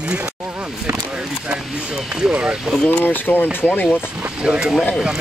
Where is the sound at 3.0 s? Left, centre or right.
Left.